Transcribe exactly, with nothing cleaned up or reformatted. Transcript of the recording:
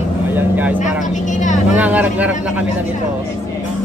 Ayan guys, parang mangangarap-ngarap na kami na nito.